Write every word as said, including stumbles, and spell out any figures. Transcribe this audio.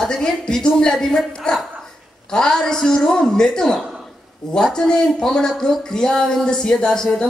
පදවියෙන් පිදුම් ලැබීම තරම් කාර්යශූරව මෙතුමා වචනයෙන් පමණක් නොව ක්‍රියාවෙන්ද සිය දර්ශනය.